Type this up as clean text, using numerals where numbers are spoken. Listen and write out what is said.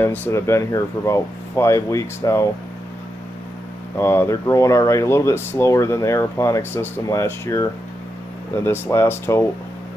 That have been here for about 5 weeks now. They're growing all right, a little bit slower than the aeroponic system last year, than this last tote.